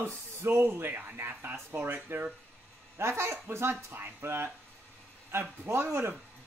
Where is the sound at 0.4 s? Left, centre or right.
Right.